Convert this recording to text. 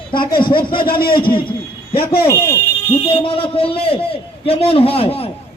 তাকে শ্রদ্ধা জানিয়েছি। দেখো, জুতোর মালা পরলে কেমন হয়।